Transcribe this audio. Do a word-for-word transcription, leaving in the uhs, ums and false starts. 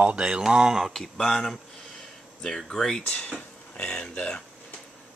All day long. I'll keep buying them. They're great, and uh,